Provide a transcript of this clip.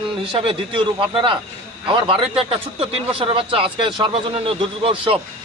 হিসাবে দ্বিতীয় রূপ আপনারা। আমার বাড়িতে একটা ছোট্ট 3 বছরের বাচ্চা, আজকে সর্বজনীন দুর্গা উৎসব।